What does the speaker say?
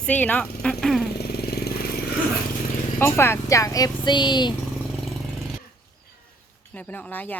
FC เนาะ ของฝากจาก FC เนี่ยพี่น้องหลายอย่าง